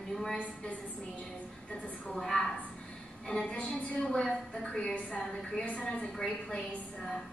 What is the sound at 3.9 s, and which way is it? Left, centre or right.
A man's voice, centre.